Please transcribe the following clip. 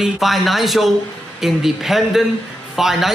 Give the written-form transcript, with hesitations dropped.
Financial independent, financial.